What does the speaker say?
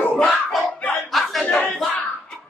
Block. I said the block.